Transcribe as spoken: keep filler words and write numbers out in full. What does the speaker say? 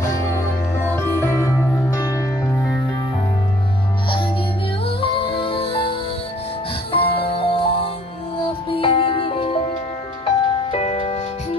All of you. I give you all of me.